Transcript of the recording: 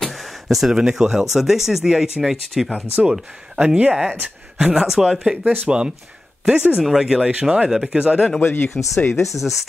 instead of a nickel hilt. So this is the 1882 pattern sword. And yet, and that's why I picked this one, this isn't regulation either, because I don't know whether you can see, this is a